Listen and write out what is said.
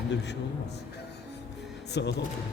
Bir şey olmaz. Sağlam.